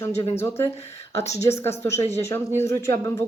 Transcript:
zł, a 30 160. Nie zwróciłabym w